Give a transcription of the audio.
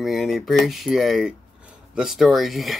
And appreciate the stories you